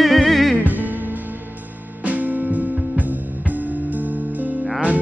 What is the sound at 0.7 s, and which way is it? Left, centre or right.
Music, right.